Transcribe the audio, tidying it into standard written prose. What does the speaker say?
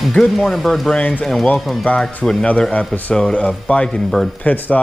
Good morning, Bird Brains, and welcome back to another episode of Bike and Bird Pitstop.